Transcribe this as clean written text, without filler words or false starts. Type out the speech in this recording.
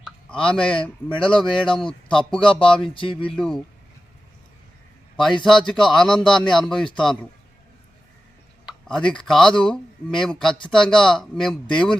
ఆమె మెడలో వేయడం తప్పుగా భావించి వీళ్ళు పైశాచిక ఆనందాన్ని అనుభవిస్తారు. అది కాదు, మేము ఖచ్చితంగా మేము దేవుని.